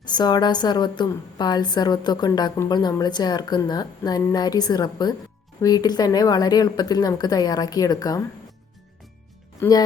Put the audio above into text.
Soda സർബത്തും പാൽ സർബത്തും ഒക്കെ ഉണ്ടാക്കുമ്പോൾ നമ്മൾ ചേർക്കുന്ന നന്നാരി സിറപ്പ് വീട്ടിൽ തന്നെ വളരെ എളുപ്പത്തിൽ നമുക്ക് തയ്യാറാക്കിയെടുക്കാം. ഞാൻ